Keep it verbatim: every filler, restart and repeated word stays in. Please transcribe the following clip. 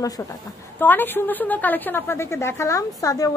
ষোলোশো টাকা। তো অনেক সুন্দর সুন্দর কালেকশন আপনাদেরকে দেখালাম সাদিয়া।